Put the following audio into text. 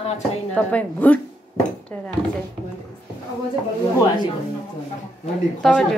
तपाईँ घुटेर हाँसे। तपाईँ।